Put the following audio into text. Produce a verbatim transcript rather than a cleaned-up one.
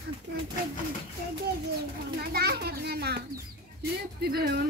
আপনাকে।